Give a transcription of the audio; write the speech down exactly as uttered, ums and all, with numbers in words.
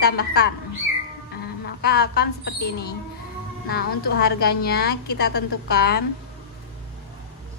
Tambahkan. Nah, maka akan seperti ini. Nah, untuk harganya kita tentukan.